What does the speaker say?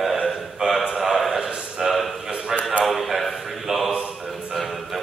But I just, because right now we have three laws that